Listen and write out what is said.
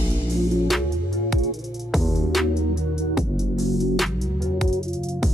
(no speech)